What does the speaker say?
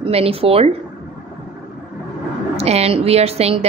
manifold, and we are saying